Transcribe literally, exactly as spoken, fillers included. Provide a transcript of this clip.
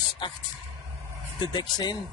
Acht te dik zijn.